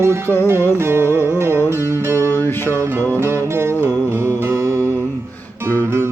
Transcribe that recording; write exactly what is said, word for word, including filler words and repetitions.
Dalgalanmış aman aman. Örül.